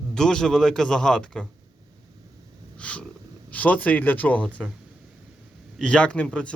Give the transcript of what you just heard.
Дуже велика загадка. Що це і для чого це? І як ним працювати?